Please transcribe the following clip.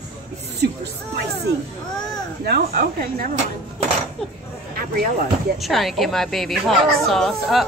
It's super spicy. No? Okay, never mind. Abriella, get trying to get my baby hot sauce.